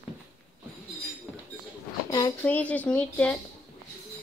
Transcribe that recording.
Can I please just mute that?